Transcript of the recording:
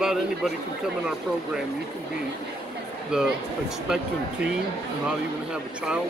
About anybody can come in our program. You can be the expectant teen and not even have a child.